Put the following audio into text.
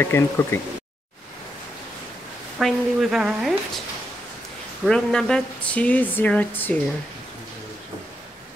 Second cooking. Finally, we've arrived. Room number 202.